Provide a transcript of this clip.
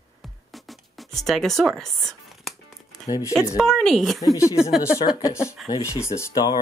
Stegosaurus. Maybe she's It's Barney. Maybe she's in the circus. Maybe she's the star.